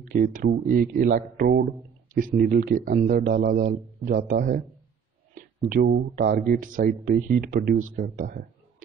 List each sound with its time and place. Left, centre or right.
0.1 s speech: right